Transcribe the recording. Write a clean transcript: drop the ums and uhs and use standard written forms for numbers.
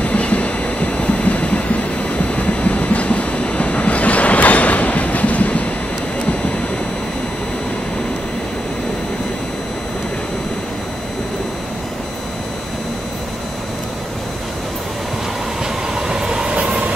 (no speech)